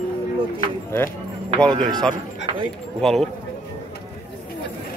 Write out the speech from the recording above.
É? O valor dele, sabe? Oi? O valor?